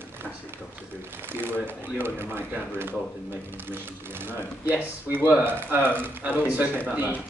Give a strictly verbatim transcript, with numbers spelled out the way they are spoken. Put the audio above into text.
Classic Doctor Who. You were, you and Mike Dabb were involved in making Mission to the Unknown. Yes, we were, um, and also Can you say about the that?